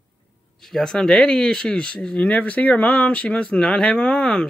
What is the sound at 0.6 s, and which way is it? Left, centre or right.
Speech, centre.